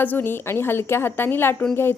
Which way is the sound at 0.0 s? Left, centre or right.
Left.